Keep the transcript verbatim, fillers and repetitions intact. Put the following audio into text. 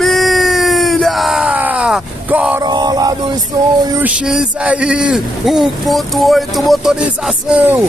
Família! Corolla dos sonhos X R I um ponto oito motorização.